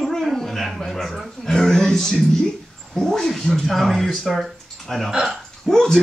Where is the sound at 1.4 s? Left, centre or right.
Centre.